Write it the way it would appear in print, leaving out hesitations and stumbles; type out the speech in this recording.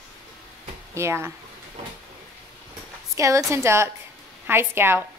Yeah. Skeleton duck. Hi, Scout.